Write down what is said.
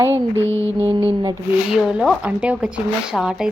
Hi అండి, నేను నిన్నటి వీడియోలో అంటే ఒక చిన్న షార్ట్.